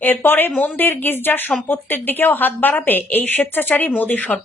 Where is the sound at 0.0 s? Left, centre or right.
Left.